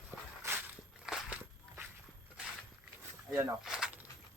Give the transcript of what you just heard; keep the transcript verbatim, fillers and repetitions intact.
Ayan o.